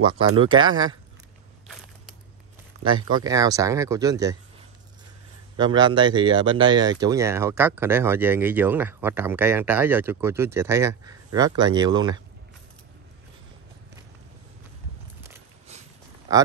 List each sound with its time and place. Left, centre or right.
0.2 s speech: centre
3.0 s speech: centre
5.6 s speech: centre